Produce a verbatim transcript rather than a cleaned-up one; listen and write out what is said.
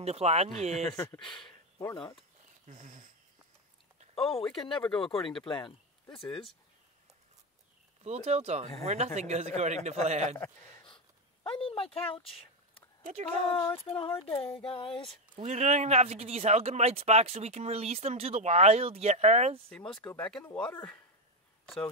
To plan, yes. Or not. Oh, it can never go according to plan. This is Full tilt on, where nothing goes according to plan. I need my couch. Get your couch. Oh, it's been a hard day, guys. We're going to have to get these hellgrammites back so we can release them to the wild, yes? They must go back in the water. So.